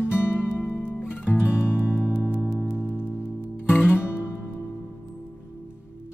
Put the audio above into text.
(no speech)